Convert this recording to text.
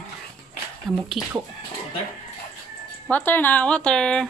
Tamukiko. Water? Water na, water.